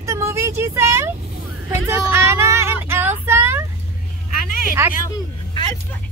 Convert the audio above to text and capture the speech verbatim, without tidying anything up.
The movie, Giselle? Princess Anna and Elsa? Anna and Elsa.